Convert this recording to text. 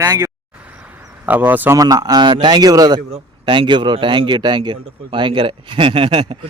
Thank you. അപ്പോൾ Somanna, thank you brother, thank you bro, thank you, thank you. ഭയങ്കര.